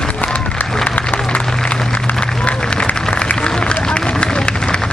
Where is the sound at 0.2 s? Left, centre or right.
Left.